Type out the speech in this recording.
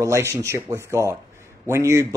Relationship with God. When you